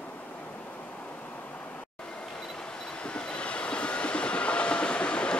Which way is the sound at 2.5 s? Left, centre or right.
Left.